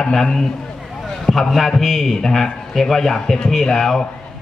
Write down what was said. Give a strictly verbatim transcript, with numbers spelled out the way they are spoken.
นั้น ทำหน้าที่นะฮะเรียกว่าอย่างเต็มที่แล้ว